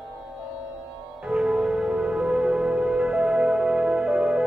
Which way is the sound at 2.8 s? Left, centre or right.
Centre.